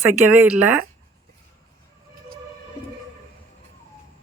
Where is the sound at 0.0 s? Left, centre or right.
Centre.